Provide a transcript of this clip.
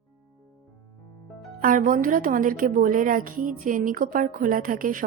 আর বন্ধুরা, তোমাদেরকে বলে রাখি যে নিকো পার্ক খোলা থাকে।